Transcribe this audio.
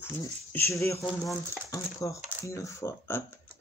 Je les remonte encore une fois, hop.